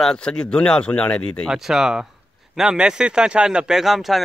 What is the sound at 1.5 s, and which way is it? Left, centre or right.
Speech, centre.